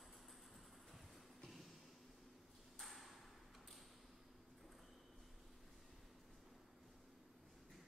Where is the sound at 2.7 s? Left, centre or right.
Centre.